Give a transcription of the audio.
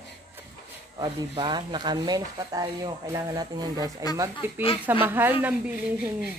O, diba? Naka-menos pa tayo. Kailangan natin yan, guys, ay magtipid sa mahal ng bilihin.